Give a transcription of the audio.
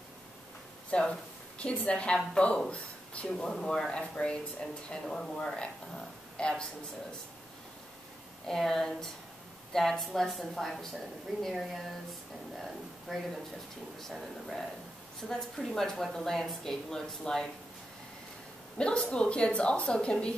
So kids that have both 2 or more F grades and 10 or more absences. And that's less than 5% in the green areas, and then greater than 15% in the red. So that's pretty much what the landscape looks like. Middle school kids also can be